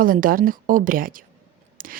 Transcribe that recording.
Календарних обрядів.